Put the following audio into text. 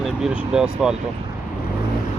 Більш для асфальту.